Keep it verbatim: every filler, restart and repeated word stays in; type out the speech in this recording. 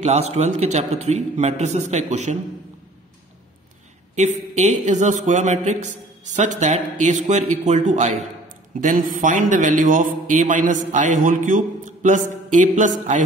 Class twelfth के chapter three matrices का एक question. If A is a square matrix such that A square equal to I, then find the value of A minus I whole cube plus A plus I.